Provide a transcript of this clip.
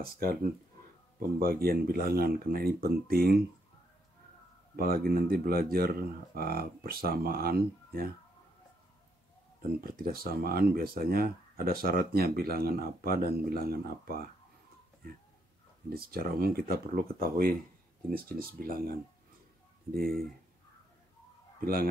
Jelaskan pembagian bilangan karena ini penting, apalagi nanti belajar persamaan ya dan pertidaksamaan, biasanya ada syaratnya bilangan apa dan bilangan apa ya. Jadi secara umum kita perlu ketahui jenis-jenis bilangan. Jadi bilangan